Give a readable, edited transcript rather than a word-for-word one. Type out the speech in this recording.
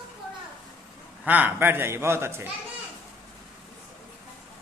हाँ बैठ जाइए, बहुत अच्छे।